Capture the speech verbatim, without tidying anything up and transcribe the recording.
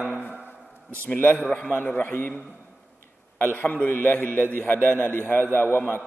Bismillahirrahmanirrahim. Alhamdulillahilladzi hadana li hadza wa ma.